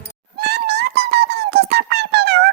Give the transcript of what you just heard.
ನಾನು ಮೇವು ತಿಂತಾ ಇದ್ದೀನಿ, ಡಿಸ್ಟರ್ಬ್ ಮಾಡಬೇಡ.